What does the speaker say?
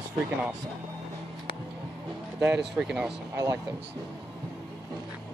Freaking awesome. That is freaking awesome. I like those.